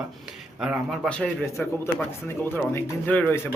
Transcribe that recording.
আর আমার বাসায় রেসার কবুতর, পাকিস্তানি কবুতর অনেক দিন ধরে রয়েছে।